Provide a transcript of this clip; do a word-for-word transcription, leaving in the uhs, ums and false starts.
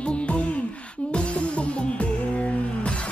Boom boom boom boom boom boom boom.